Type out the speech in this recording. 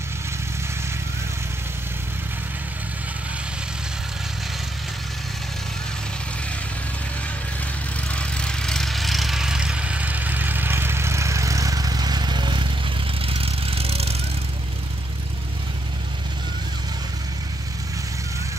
(no speech)